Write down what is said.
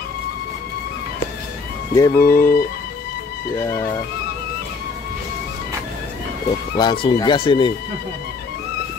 Nggih, Bu. Ya. Oh, langsung gas ini.